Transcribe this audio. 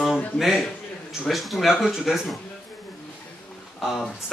Не, човешкото мляко е чудесно.